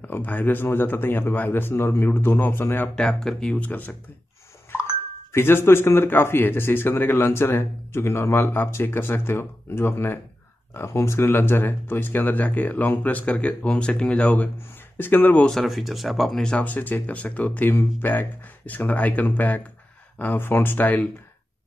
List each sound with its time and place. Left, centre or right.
0.0 s speech: left
3.0 s speech: centre
3.5 s speech: left
5.3 s speech: left
15.4 s speech: centre
16.4 s speech: centre